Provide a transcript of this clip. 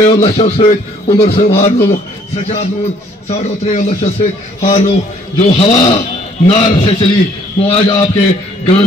लक्षो सत उमर साहब हारनोवुक सजाद लोन 3.5 लक्षो सत हारनोवुक। जो हवा नार से चली वो आज आपके।